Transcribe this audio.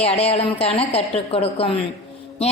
அடையாளம் காண கற்றுக் கொடுக்கும்.